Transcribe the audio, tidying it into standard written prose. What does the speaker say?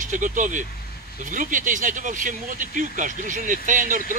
Jeszcze gotowy. W grupie tej znajdował się młody piłkarz drużyny Feyenoord.